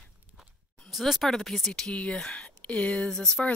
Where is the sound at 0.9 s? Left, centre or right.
Centre.